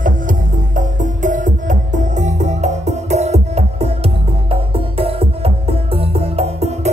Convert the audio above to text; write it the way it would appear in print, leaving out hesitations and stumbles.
(no speech)